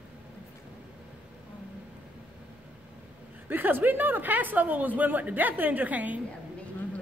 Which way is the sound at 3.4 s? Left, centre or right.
Right.